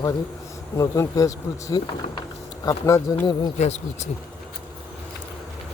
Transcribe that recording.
নতুন পেজ খুলছি আপনার জন্য এবং পেজ খুলছি।